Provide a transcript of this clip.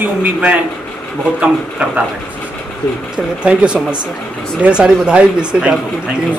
उम्मीद मैं बहुत कम करता था। चलिए, thank you so much sir, ढेर सारी बधाई विशेष आपकी टीम।